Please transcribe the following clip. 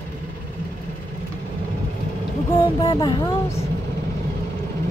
We're going by my house.